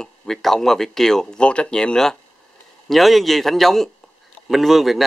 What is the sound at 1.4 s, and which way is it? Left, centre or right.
Speech, centre.